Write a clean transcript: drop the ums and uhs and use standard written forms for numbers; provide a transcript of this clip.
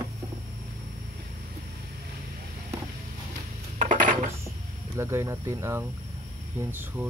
Tapos ilagay natin ang hinge hole.